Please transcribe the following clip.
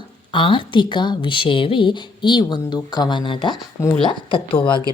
ಆರ್ಥಿಕ ವಿಷಯವೇ ಈ ಒಂದು ಕವನದ ಮೂಲ ತತ್ವವಾಗಿರುತ್ತೆ.